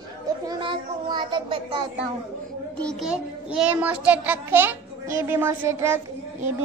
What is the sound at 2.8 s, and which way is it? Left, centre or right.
A child's voice, centre.